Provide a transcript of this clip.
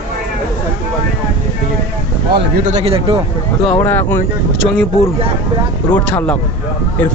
ভিউটা দেখি একটু। তো আমরা এখন জঙ্গিপুর রোড ছাড়লাম। এর।